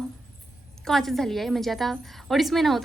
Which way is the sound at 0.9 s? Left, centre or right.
Centre.